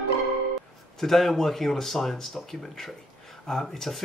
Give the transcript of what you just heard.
Today I'm working on a science documentary. It's a